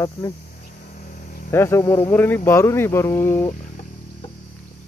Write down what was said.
Nih. Saya seumur-umur ini baru.